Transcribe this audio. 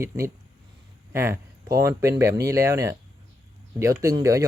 นิดๆพอมันเป็นแบบนี้แล้วเนี่ย เดี๋ยวตึงเดี๋ยวหย่อน